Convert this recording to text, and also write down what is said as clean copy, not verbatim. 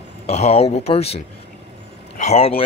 A horrible person. Horrible.